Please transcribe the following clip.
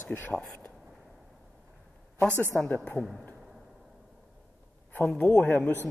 Geschafft. Was ist dann der Punkt? Von woher müssen